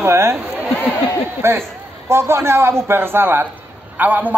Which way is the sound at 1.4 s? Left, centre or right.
Right.